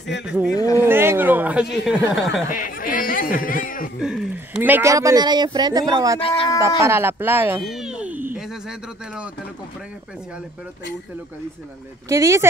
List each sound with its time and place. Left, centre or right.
0.6 s speech: centre
0.8 s speech: centre
2.5 s a sound: left
4.0 s speech: centre
6.2 s speech: left
6.8 s speech: centre
7.6 s a sound: centre
12.1 s speech: centre